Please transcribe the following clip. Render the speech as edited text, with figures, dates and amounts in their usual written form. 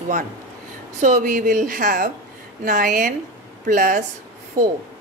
1. So we will have 9 plus 4.